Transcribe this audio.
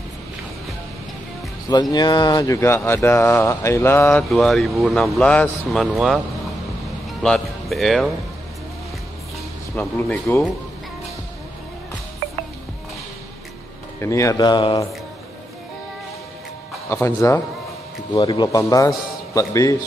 Selanjutnya juga ada Ayla 2016 manual, plat BL 90 nego. Ini ada Avanza 2018 plat B.